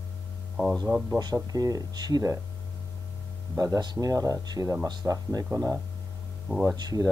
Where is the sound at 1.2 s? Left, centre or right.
Right.